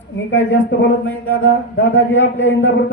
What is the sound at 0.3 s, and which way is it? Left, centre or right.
Speech, left.